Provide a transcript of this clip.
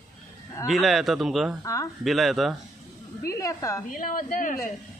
बिलां येता तुमकां? आं? बिलां येता? बील येता. बिलां.